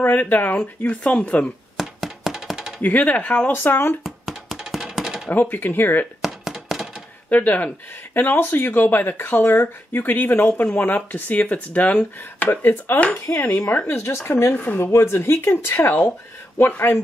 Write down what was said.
Write it down. You thump them. You hear that hollow sound? I hope you can hear it. They're done. And also you go by the color. You could even open one up to see if it's done. But it's uncanny. Martin has just come in from the woods and he can tell when I'm